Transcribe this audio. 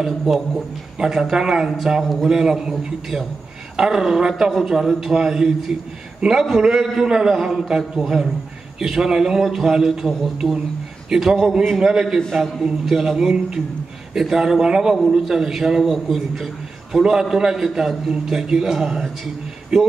Lekoko matlakana a ntse a go bolela mo phuthego a re re rata go tswa re thwaagetse. Nna pholo e tona le ga nka tlogelwa ke tshwana le motho a le tlhogotona, ke tlhogo moimela ke tla kurutela mo ntlong, e tla re bana ba bolotsa lešala ba ko ntle, pholo a tona ke tla kuruta ke le gagatshe yo.